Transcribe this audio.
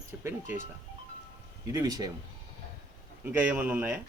చెప్పి నేను చేసిన. ఇది విషయం. ఇంకా ఏమన్నా ఉన్నాయా?